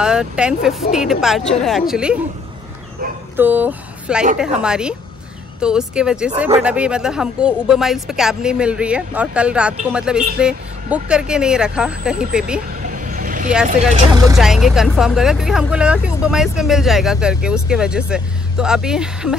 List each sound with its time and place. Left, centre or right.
0.0 s speech: centre
3.3 s speech: centre
12.8 s vehicle: right
13.5 s speech: centre